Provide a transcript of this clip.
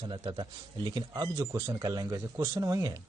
रहता था। लेकिन अब जो क्वेश्चन का लैंग्वेज है, क्वेश्चन वही है।